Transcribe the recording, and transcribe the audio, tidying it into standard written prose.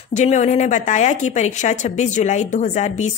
जिनमें उन्होंने बताया कि परीक्षा 26 जुलाई 2020।